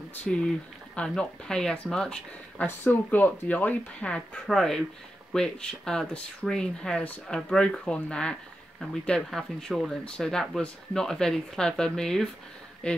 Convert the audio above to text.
To not pay as much. I still got the iPad Pro, which the screen has broke on that, and we don't have insurance, so that was not a very clever move.